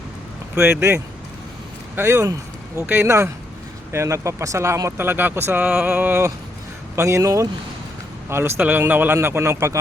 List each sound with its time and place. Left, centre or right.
0.5 s speech: right